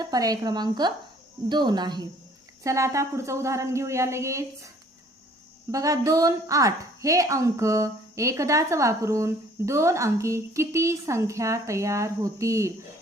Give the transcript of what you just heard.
पर्याय क्रमांक 2 आहे. चला, आता पुढचं उदाहरण घेऊया लगेच. बघा, 2 8 हे अंक एकदाच वापरून दोन अंकी किती संख्या तयार होतील?